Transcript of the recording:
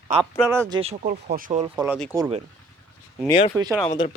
আপনারা যে সকল ফসল ফলাদি করবেন, নিয়ার ফিউচার আমাদের।